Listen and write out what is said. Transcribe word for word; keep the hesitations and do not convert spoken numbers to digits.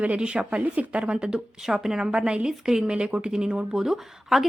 Jewellery ಶಾಪಲ್ಲಿ ಸಿಗ್ತಾ ಇರುವಂಥದ್ದು. ಶಾಪಿನ ನಂಬರ್ನ ಇಲ್ಲಿ ಸ್ಕ್ರೀನ್ ಮೇಲೆ ಕೊಟ್ಟಿದ್ದೀನಿ, ನೋಡ್ಬೋದು. ಹಾಗೆ.